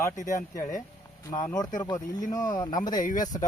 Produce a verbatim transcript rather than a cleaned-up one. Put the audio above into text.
Plot ಇದೆ ಅಂತೇಳಿ ನಾ ನೋಡ್ತಿರ್ಬೋದು. ಇಲ್ಲಿನೂ ನಮ್ಮದೇ ಯು ಎಸ್.